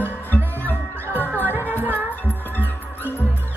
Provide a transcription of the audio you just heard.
เร็ว ระวังตัวด้วยนะจ๊ะ